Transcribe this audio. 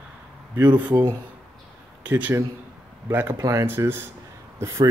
Beautiful kitchen, black appliances. The fridge.